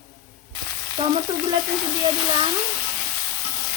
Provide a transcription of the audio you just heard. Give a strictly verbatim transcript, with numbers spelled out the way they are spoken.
টমেটোগুলো কিন্তু দিয়ে দিলাম।